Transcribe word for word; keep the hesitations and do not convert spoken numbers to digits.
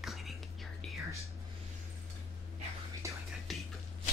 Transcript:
Cleaning your ears. And we're gonna be doing a deep.